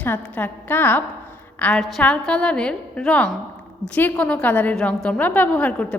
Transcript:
7টা cup আর 4 কালারের রং, যে কোনো কালারের রং তোমরা ব্যবহার করতে।